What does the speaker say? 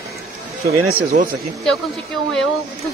Deixa eu ver nesses outros aqui. Se eu conseguir um, eu.